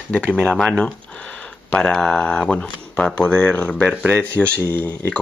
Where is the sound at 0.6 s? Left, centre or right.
Centre.